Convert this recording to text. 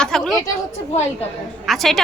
কাঁথাগুলো? এটা হচ্ছে ভয়েল কাপড়। আচ্ছা, এটা।